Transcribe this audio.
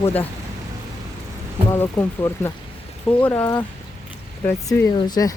Погода малокомфортна. Фора працює вже.